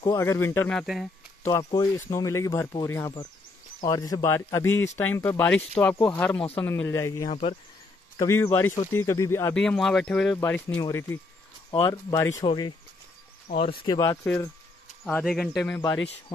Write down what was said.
को अगर विंटर में आते हैं तो आपको स्नो मिलेगी भरपूर यहाँ पर। और जैसे अभी इस टाइम पर बारिश तो आपको हर मौसम में मिल जाएगी यहाँ पर, कभी भी बारिश होती है, कभी भी। अभी हम वहाँ बैठे हुए थे, बारिश नहीं हो रही थी और बारिश हो गई, और उसके बाद फिर आधे घंटे में बारिश।